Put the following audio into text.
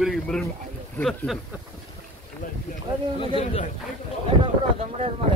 Weligii marar.